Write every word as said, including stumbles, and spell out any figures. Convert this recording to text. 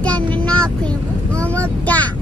Cream. Mama.